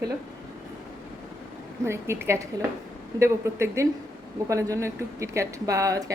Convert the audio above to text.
খেলো, মানে কিটক্যাট খেলো। দেবো প্রত্যেক দিন গোপালের জন্য একটু কিটক্যাট বা।